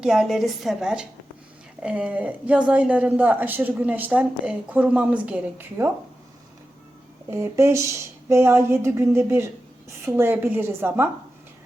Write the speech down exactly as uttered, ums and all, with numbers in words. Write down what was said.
Yerleri sever. Yaz aylarında aşırı güneşten korumamız gerekiyor. beş veya yedi günde bir sulayabiliriz ama.